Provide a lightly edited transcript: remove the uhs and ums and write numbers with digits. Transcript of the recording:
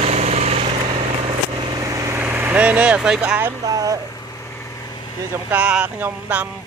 នេះអាស័យផ្អែមដែលជាចំការខ្ញុំដាំ។